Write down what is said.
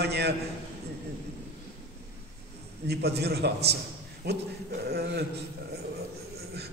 Не подвергаться. Вот.